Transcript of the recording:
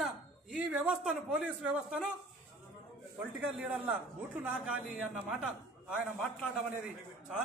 ఈ వ్యవస్థను, పోలీస్ వ్యవస్థను పొలిటికల్ లీడర్ల బూట్లు నాకాలి అన్న మాట ఆయన మాట్లాడడం అనేది చాలా.